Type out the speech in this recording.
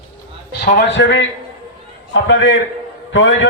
সমাজসেবী, আপনাদের প্রয়োজন।